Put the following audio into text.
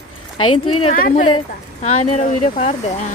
ಐನ್ ತೂಯಿನ ಮೂಲೆ. ನೇರ ವೀಡಿಯೋ ಪಾರ್ದೆ.